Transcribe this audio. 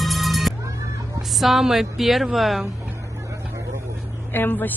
Самая первая М8.